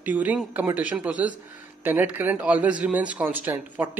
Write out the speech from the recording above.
During commutation process, the net current always remains constant. 40